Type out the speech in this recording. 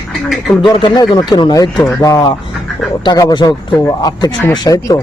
কোনো দরকার নাই, কোনো কেন না, এই তো, বা টাকা পয়সা একটু আর্থিক সমস্যা, এই তো।